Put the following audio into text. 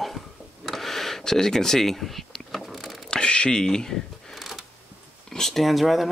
So as you can see, she stands rather